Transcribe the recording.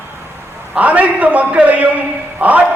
அனைத்து மக்களையும்.